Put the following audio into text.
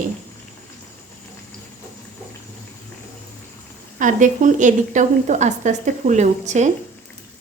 আর দেখুন এদিকটাও কিন্তু আস্তে আস্তে ফুলে উঠছে।